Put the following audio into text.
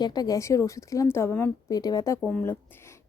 একটা গ্যাসের ওষুধ খেলাম, তবে আমার পেটে ব্যথা কমলো।